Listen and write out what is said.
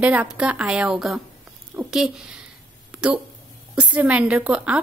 आपका आया होगा, ओके, तो उस रिमाइंडर को आप।